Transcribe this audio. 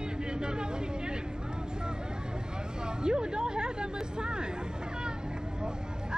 You don't have that much time.